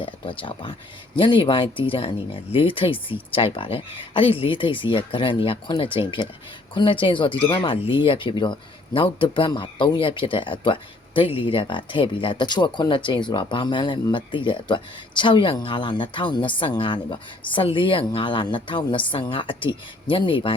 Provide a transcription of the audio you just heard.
တဲ့အတွက်ကြောင့်ပါ။ညနေပိုင်းတီးတန်းအနေနဲ့လေးထိပ်စီကြိုက်ပါတယ်အဲ့ဒီလေးထိပ်စီရဲ့ guarantee က9ကြိမ်ဖြစ်တယ်9ကြိမ်ဆိုတော့ဒီတစ်ပတ်မှာ4ရက်ဖြစ်ပြီးတော့နောက်တစ်ပတ်မှာ3ရက်ဖြစ်တဲ့အတွက်ဒိတ်လေးတက်ကထည့်ပြီးလိုက်။တချို့က9ကြိမ်ဆိုတော့ဘာမှန်းလည်းမသိတဲ့အတွက်6ရက်5လ2025နေပေါ့14ရက်5လ2025အထိညနေပိုင်း။